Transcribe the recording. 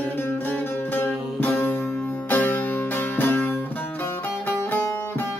Olayım.